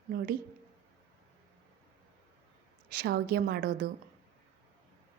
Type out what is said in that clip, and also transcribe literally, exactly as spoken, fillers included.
ನೋಡಿ, ಶಾವಿಗೆ ಮಾಡೋದು.